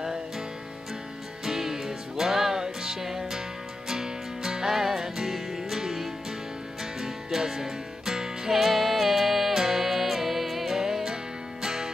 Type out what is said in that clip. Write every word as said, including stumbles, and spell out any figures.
He is watching, and he, he doesn't care.